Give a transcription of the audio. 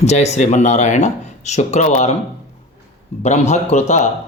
జై శ్రీమన్నారాయణ. శుక్రవారం బ్రహ్మకృత.